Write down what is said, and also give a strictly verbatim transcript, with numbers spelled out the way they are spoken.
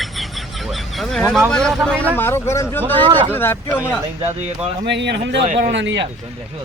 ઓય. તમે હેડો પાછા હમણાં મારો ગરમ છે ને તો એક એકને ઝાપટ્યો હમણાં. લઈને જાજો એક વાર. તમે અહીંયા સમજાવો પરોણા નહીં યાર. શું?